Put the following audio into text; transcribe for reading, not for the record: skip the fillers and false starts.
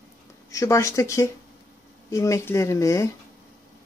Şu baştaki ilmeklerimi.